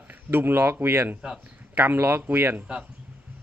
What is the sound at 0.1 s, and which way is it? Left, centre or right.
Speech, right.